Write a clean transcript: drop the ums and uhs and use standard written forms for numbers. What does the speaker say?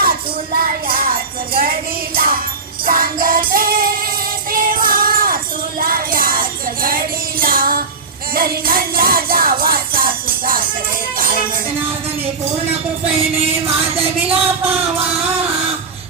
तुला याच घडीला सांगते देवा, तुला याच घडीला. जरी नंदा जावा सासू सासरे काय जनार्दने पूर्ण कृपेने वाजविला पावा.